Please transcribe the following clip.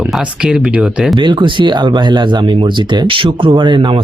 আজকের ভিডিওতে বেলকুচি আলবাহেলা জামি মসজিদে শুক্রবারের নামাজ।